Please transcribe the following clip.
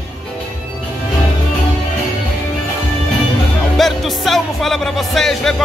Alberto Salmo fala para vocês, vê.